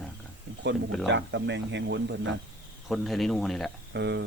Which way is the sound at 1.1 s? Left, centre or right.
Right.